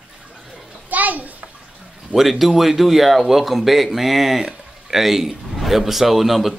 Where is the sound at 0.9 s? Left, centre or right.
Right.